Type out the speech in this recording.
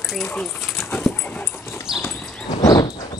Crazies.